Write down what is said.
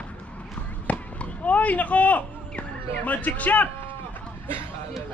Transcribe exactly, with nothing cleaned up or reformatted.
Oy, nako! Magic shot!